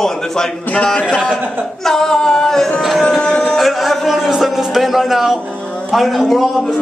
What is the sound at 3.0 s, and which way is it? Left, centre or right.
Music, left.